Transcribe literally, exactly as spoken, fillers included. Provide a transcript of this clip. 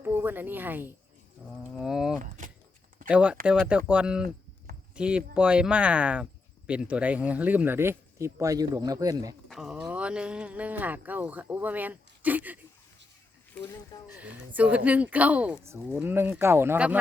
ปูเพิ่นอันนี้ให้ อ๋อแต่ว่าแต่ว่าแต่ก่อนที่ปล่อยมาเป็นตัวใดเหรอลืมแล้วดิที่ปล่อยอยู่ดงนะเพื่อนไหม อ๋อหนึ่งหนึ่งหาเก้าค่ะโอ้บ่แม่นศูนย์หนึ่งเก้าศูนย์หนึ่งเก้า ศูนย์หนึ่งเก้าเนาะครับเนาะ